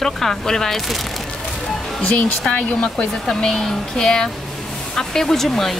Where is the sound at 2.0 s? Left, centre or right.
Left.